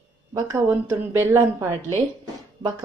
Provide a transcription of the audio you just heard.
ಬೊಕ ಒಂತುಂಡು ಬೆಲ್ಲನ್ ಪಾಡ್ಲೆ. ಬೊಕ.